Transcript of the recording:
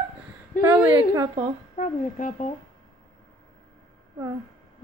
Probably a couple. Probably a couple. Well.